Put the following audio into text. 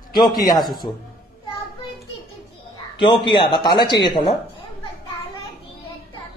क्यों किया सुसु? क्यों किया? बताना चाहिए था ना।